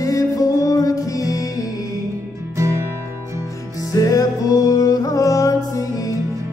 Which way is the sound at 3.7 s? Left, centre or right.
Left.